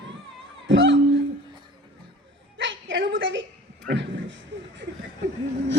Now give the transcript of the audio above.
ಏಯ್, ಹೇಳು ಮುದೇವಿ.